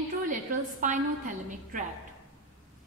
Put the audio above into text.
Ventrolateral spinothalamic tract.